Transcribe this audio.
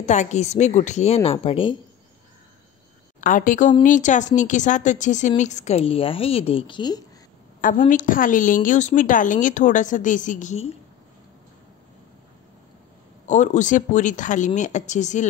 ताकि इसमें गुठलियाँ ना पड़े। आटे को हमने चाशनी के साथ अच्छे से मिक्स कर लिया है, ये देखिए। अब हम एक थाली लेंगे, उसमें डालेंगे थोड़ा सा देसी घी और उसे पूरी थाली में अच्छे से।